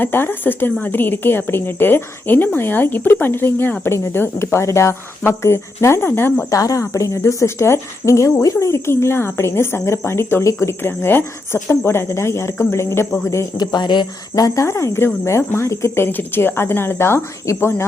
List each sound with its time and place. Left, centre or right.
0.0 s a woman's voice: left
6.5 s speech: left
13.6 s speech: left
14.3 s speech: left